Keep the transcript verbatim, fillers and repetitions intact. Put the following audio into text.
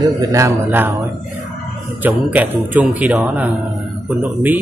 Nước Việt Nam và Lào ấy, chống kẻ thù chung khi đó là quân đội Mỹ.